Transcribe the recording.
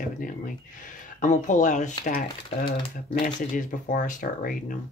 Evidently. I'm going to pull out a stack of messages before I start reading them.